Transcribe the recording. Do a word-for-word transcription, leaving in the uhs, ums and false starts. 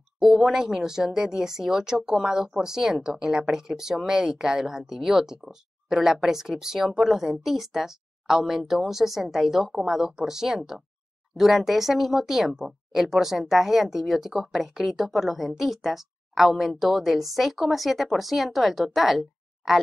Hubo una disminución de dieciocho coma dos por ciento en la prescripción médica de los antibióticos, pero la prescripción por los dentistas aumentó un sesenta y dos coma dos por ciento. Durante ese mismo tiempo, el porcentaje de antibióticos prescritos por los dentistas aumentó del seis coma siete por ciento del total al